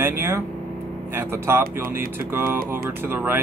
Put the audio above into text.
Menu. At the top, you'll need to go over to the right.